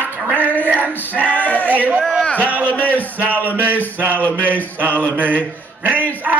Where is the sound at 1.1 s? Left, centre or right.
Left.